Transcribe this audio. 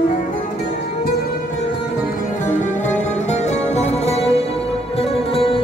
(no speech)